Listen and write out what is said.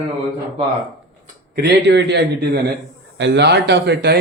ಒಂದ್ ಸ್ವಲ್ಪ ಕ್ರಿಯೇಟಿವಿಟಿ ಆಗಿ ಇಟ್ಟಿದ್ದಾನೆ. A lot of a time.